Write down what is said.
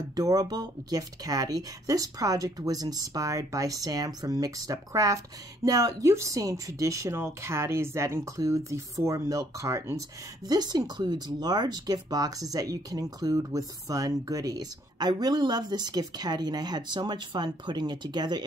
Adorable gift caddy. This project was inspired by Sam from Mixed Up Craft. Now, you've seen traditional caddies that include the 4 milk cartons. This includes large gift boxes that you can include with fun goodies. I really love this gift caddy and I had so much fun putting it together.